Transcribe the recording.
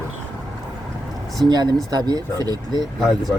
Sinyalimiz tabii sürekli. Hadi bak.